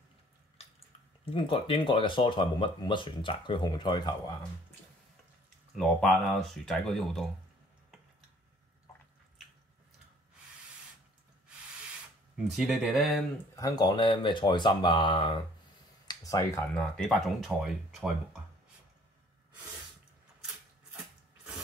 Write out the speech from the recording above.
英國嘅蔬菜冇乜選擇，佢紅菜頭啊、蘿蔔啊、薯仔嗰啲好多。唔似你哋咧，香港咧咩菜心啊、西芹啊，幾百種菜目啊。